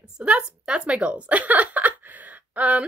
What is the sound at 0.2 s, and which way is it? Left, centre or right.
Speech, right.